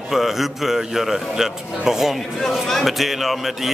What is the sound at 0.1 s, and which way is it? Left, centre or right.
A man's voice, centre.